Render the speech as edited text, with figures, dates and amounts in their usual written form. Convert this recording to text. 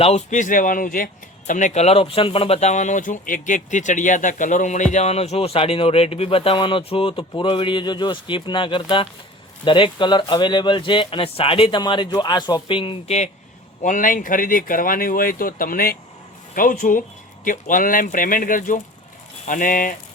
Blouse piece રહેવાનું છે. તમને કલર ઓપ્શન પણ બતાવવાનો છું. એક એકથી ચડિયાતા કલરો મળી જવાનો છું. સાડીનો રેટ બી બતાવવાનો છું, તો પૂરો વિડીયો જોજો, સ્કીપ ના કરતા. દરેક કલર અવેલેબલ છે. અને સાડી તમારે જો આ શોપિંગ કે ઓનલાઈન ખરીદી કરવાની હોય તો તમને કહું છું કે ઓનલાઈન પેમેન્ટ કરજો અને.